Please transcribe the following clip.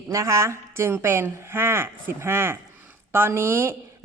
นะคะ จึงเป็น 55 ตอนนี้